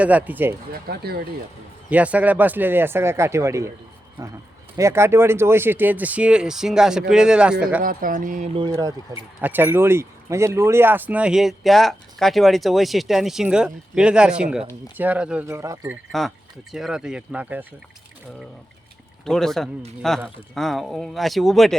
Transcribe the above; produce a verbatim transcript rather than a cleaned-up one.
जातीचे आहे. या काठेवाडी आहे आपल्या. या सगळ्या बसलेल्या या सगळ्या काठेवाडी आहे. हां हां. मग या काठेवाडीचं वैशिष्ट्य याचं शि शिंग असं पिळलेलं असतं का? राहतं आणि लोळी राहते खाली. अच्छा, लोळी म्हणजे लोळी असणं हे त्या काठेवाडीचं वैशिष्ट्य आणि शिंग पिळदार शिंग. आणि चेहरा जो जो राहतो हां तो चेहरा ते एक नाक आहे असं अं, थोडंसं. पोपट, हम्म, हे हां राहतं ते. हां, अशी उभट आहे.